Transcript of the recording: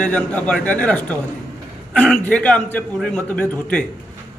जनता party आणि राष्ट्रवादी, जे काय आमचे पूर्वी मतभेद होते.